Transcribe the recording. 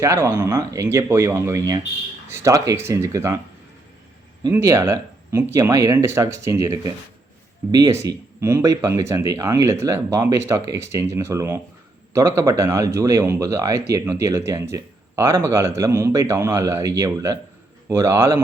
Share வாங்கணுன்னா எங்கே போய் வாங்குவீங்க? ஸ்டாக் எக்ஸ்சேஞ்சுக்கு தான். இந்தியாவில் முக்கியமாக இரண்டு ஸ்டாக் எக்ஸ்சேஞ்ச் இருக்குது. பிஎஸ்சி மும்பை பங்குச்சந்தை, ஆங்கிலத்தில் பாம்பே ஸ்டாக் எக்ஸ்சேஞ்சுன்னு சொல்லுவோம். தொடக்கப்பட்ட நாள் ஜூலை 9, 1875. ஆரம்ப காலத்தில் மும்பை டவுன் ஹால் அருகே உள்ள ஒரு ஆலம.